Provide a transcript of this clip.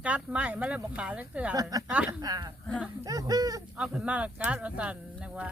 กัดไม้มันเลยบ่ขาดจักเทื่อ เอาขึ้นมาแล้วกัดว่าซั่นนึกว่า